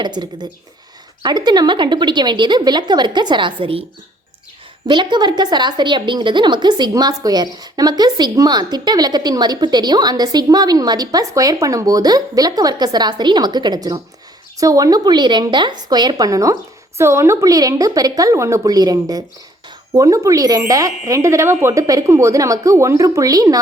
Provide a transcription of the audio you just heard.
கிடச்சிருக்குது. அடுத்து நம்ம கண்டுபிடிக்க வேண்டியது விலக்க வர்க்க சராசரி. விலக்க வர்க்க சராசரி அப்படிங்கிறது நமக்கு சிக்மா ஸ்கொயர். நமக்கு சிக்மா திட்ட விலக்கத்தின் மதிப்பு தெரியும். அந்த சிக்மாவின் மதிப்பை ஸ்கொயர் பண்ணும்போது விலக்க வர்க்க சராசரி நமக்கு கிடைச்சிரும். ஸோ 1.2 ஸ்கொயர் பண்ணணும். ஸோ 1.2 பெருக்கல் 1.2, 1.2 ரெண்டு தடவை போட்டு பெருக்கும்போது நமக்கு 1.